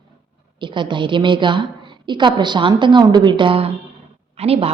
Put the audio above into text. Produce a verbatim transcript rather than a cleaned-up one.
ఇక ధైర్యమేగా, ఇక ప్రశాంతంగా ఉండు బిడ్డా అని.